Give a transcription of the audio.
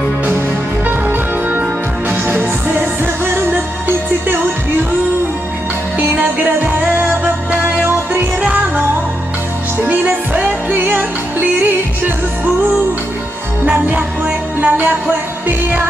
Ще се завърнат птиците от юг и над града в тая утри рано ще мине светлият лиричен звук на някое пиано.